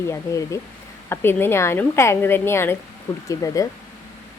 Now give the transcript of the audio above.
ചെയ്യാമെന്ന് കരുതി. അപ്പോൾ ഇന്ന് ഞാനും ടാങ്ക് തന്നെയാണ് കുടിക്കുന്നത്.